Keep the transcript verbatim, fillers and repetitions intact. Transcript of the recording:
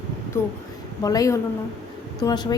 তো বলাই হলো না। তোমরা সবাই।